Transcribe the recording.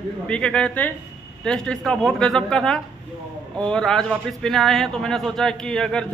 P के गए थे, टेस्ट इसका बहुत गजब का था और आज वापस पीने आए हैं। तो मैंने सोचा कि अगर।